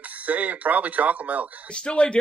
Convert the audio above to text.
Say probably chocolate milk. Still a